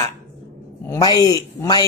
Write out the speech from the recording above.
ไม่